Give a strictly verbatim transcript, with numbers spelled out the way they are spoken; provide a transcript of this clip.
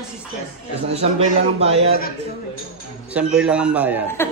Isang, isang beer lang ang bayad. Isang beer lang ang bayad.